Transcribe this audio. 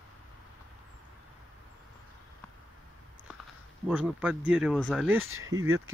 Можно под дерево залезть и ветки.